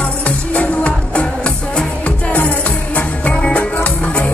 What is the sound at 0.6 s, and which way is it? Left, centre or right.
Music, left.